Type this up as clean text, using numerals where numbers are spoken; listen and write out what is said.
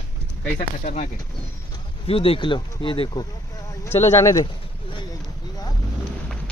कैसा खतरनाक है। व्यू देख लो, ये देखो। चलो जाने दे।